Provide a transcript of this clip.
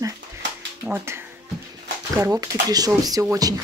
Вот. В коробке пришел, все очень.